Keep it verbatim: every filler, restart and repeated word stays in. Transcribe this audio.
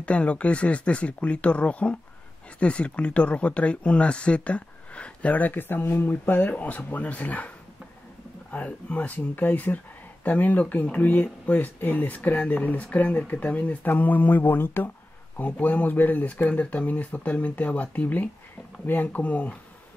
En lo que es este circulito rojo, este circulito rojo trae una Z. La verdad que está muy muy padre. Vamos a ponérsela al Mazinkaiser. También lo que incluye pues el Scrander, el Scrander que también está muy muy bonito. Como podemos ver, el Scrander también es totalmente abatible. Vean cómo